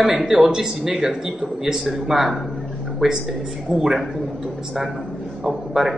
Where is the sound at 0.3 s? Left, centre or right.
Centre.